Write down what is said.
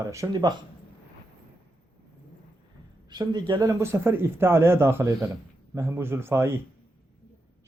Şimdi bak. Şimdi gelelim bu sefer iftialeye dahil edelim. Mehmuzul fai.